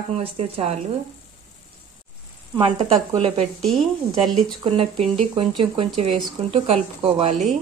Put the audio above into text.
పాకం వస్తే చాలు. మంట తక్కువలో పెట్టి జల్లించుకున్న పిండి కొంచెం కొంచెం వేసుకుంటూ కలుపుకోవాలి.